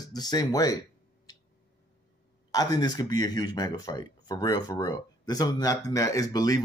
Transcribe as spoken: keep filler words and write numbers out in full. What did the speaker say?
The same way. I think this could be a huge mega fight. For real, for real. There's something I think that is believable.